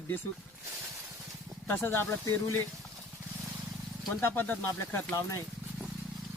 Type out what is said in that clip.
दिसू. तसंच आपलं पेरूले कोणता पद्धत आपल्या खत लावणं आहे.